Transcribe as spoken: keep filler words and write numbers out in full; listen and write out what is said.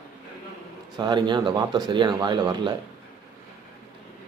சாரிங்க, அந்த வார்த்தை சரியாக எனக்கு வாயில் வரல.